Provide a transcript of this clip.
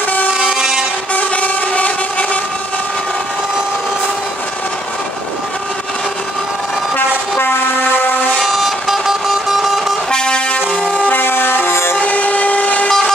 (no speech)